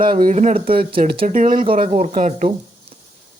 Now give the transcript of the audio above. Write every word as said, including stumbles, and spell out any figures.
വീടിനടുത്ത് ചെടിച്ചട്ടികളിൽ കുറേ കൂർക്ക നട്ടു.